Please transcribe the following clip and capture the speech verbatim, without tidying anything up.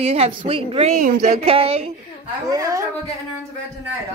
You have sweet dreams, okay? I won't have trouble getting her into bed tonight.